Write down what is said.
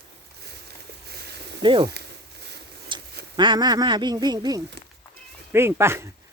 เร็ว มามามาวิ่งวิ่งวิ่ง วิ่งไป